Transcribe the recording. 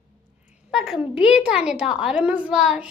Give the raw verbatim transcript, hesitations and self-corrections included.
Bakın, bir tane daha arımız var.